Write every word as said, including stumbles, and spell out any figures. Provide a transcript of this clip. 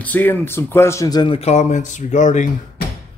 Seeing some questions in the comments regarding